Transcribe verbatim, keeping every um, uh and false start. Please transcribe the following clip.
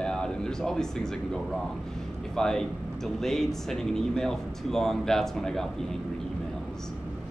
And there's all these things that can go wrong. If I delayed sending an email for too long, that's when I got the angry emails.